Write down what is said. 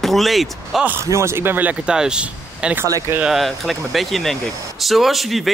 Proleet. Ach, jongens, ik ben weer lekker thuis. En ik ga lekker mijn bedje in, denk ik. Zoals jullie weten.